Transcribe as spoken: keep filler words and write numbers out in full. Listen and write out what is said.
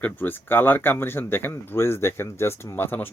Dress colour combination দেখেন, dress দেখেন, just মাথা নষ্ট।